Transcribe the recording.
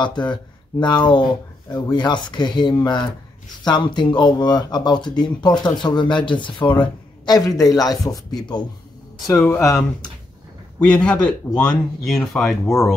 But now we ask him something about the importance of emergence for everyday life of people. So we inhabit one unified world.